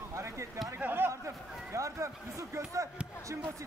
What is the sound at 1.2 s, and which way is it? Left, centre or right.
Speech, right.